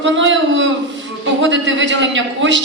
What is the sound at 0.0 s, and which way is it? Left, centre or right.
A man's voice, right.